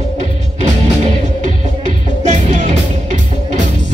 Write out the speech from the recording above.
Thank you.